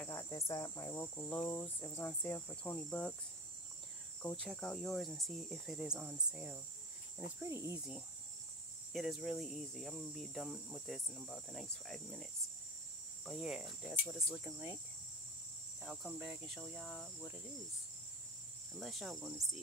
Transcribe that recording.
I got this at my local Lowe's. It was on sale for 20 bucks. Go check out yours and see if it is on sale. And it's pretty easy. It is really easy. I'm going to be done with this in about the next 5 minutes. But yeah, that's what it's looking like. I'll come back and show y'all what it is. Unless y'all want to see.